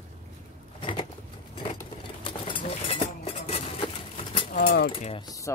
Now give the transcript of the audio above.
Okay, so.